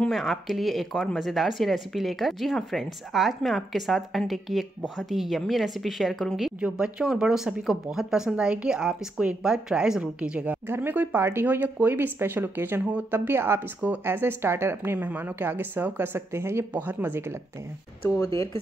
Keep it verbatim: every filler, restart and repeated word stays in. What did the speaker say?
हूँ मैं आपके लिए एक और मज़ेदार सी रेसिपी लेकर। जी हाँ फ्रेंड्स, आज मैं आपके साथ अंडे की एक बहुत ही yummy recipe share करूंगी जो बच्चों और बड़ों सभी को बहुत पसंद आएगी। आप इसको एक बार ट्राई ज़रूर कीजिएगा। घर में कोई पार्टी हो या कोई भी स्पेशल ओकेजन हो तब भी आप इसको as a starter अपने मेहमानों के आगे सर्व कर सकते हैं। ये बहुत मज़े के लगते हैं। तो देर किस